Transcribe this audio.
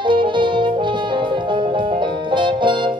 (no speech)